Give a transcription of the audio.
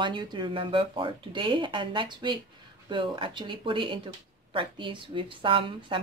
Want you to remember for today, and next week we'll actually put it into practice with some